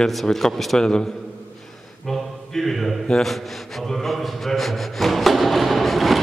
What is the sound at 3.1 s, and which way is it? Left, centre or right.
A man's voice, centre.